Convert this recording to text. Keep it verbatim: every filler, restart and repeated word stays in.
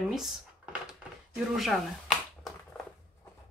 Mis i różane.